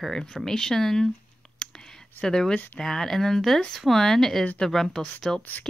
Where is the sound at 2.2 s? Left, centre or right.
Left.